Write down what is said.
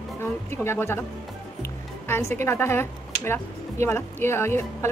ठीक हो गया बहुत ज़्यादा। एंड सेकेंड आता है मेरा ये वाला, ये कलर।